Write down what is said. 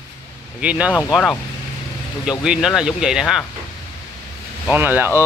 Gin nó không có đâu. Thuộc dầu gin nó là giống vậy này ha. Con này là.